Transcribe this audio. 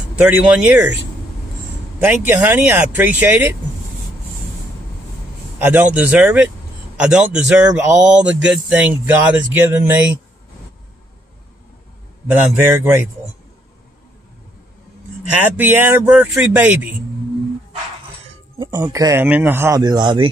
31 years. Thank you, honey. I appreciate it. I don't deserve it. I don't deserve all the good things God has given me, but I'm very grateful. Happy anniversary, baby. Okay, I'm in the Hobby Lobby.